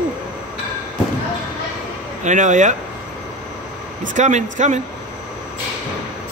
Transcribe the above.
I know, yep. He's coming, it's coming.